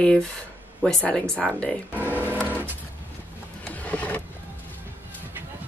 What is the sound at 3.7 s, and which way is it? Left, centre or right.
Vehicle, centre.